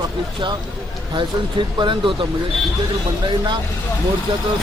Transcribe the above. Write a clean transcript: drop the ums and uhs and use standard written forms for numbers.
टॉकीजच्या fashion स्ट्रीटपर्यंत होतं. म्हणजे तिथे मंडळींना मोर्चाचं.